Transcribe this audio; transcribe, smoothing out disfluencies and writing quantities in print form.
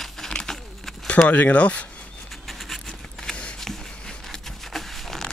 Prizing it off.